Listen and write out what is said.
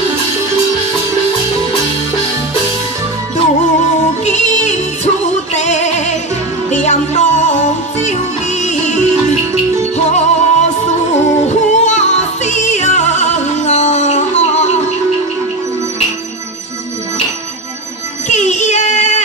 如今此地念动咒语，何事发生啊？记。